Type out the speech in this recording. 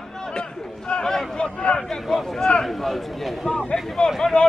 Take him on,